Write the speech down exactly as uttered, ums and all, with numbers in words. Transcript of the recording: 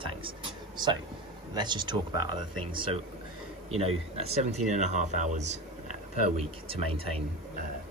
Tanks. So let's just talk about other things. So, you know, that's seventeen and a half hours per week to maintain uh,